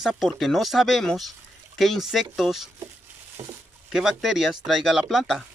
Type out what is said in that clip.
Porque no sabemos qué insectos, qué bacterias traiga la planta.